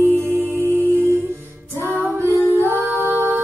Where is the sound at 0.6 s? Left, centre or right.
Right.